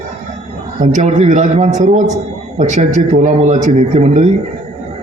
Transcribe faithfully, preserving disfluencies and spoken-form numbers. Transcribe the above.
मंचावरती विराजमान सर्वच पक्षांचे तोलामोलाचे नेते मंडळी.